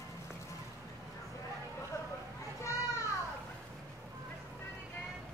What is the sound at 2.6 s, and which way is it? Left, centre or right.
Children playing, left.